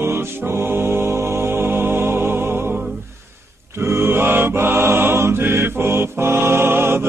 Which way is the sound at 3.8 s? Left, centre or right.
Right.